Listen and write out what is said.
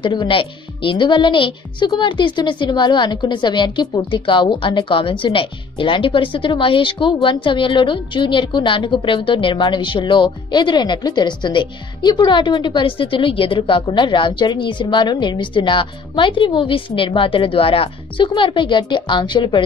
ఉన్నాయి. ఇందువల్లనే సుకుమార్ తీస్తున్న సినిమాలు అనుకున్న సమయానికి పూర్తి కావు అన్న కామెంట్స్ ఉన్నాయి. ఇలాంటి పరిస్థితులు మహేష్ కు వన్ సమయంలోనూ జూనియర్ కు నాన్నకు ప్రేమతో నిర్మాణ విషయంలో ఎదురైనట్లు తెలుస్తుంది. ఇప్పుడు అటువంటి పరిస్థితులు ఎదురు కాకుండా రామ్ చరణ్ ఈ సినిమాను నిర్మిస్తున్న మైత్రి మూవీస్ నిర్మాతల ద్వారా సుకుమార్ పై గట్టి ఆంక్షలు.